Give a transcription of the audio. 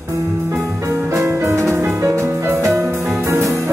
(no speech)